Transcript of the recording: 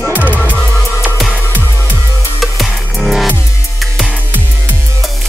(no speech)